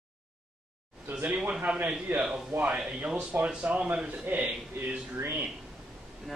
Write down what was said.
Does anyone have an idea of why a yellow-spotted salamander's egg is green? No.